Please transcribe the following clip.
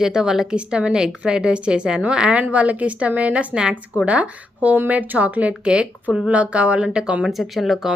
అయితే వాళ్ళకి ఇష్టమైన egg fried rice చేశాను. అండ్ వాళ్ళకి ఇష్టమైన స్నాక్స్ కూడా home made chocolate cake. Full vlog కావాలంటే కామెంట్ సెక్షన్లో.